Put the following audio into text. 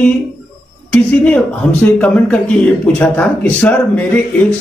किसी ने हमसे कमेंट करके ये पूछा था कि सर मेरे एक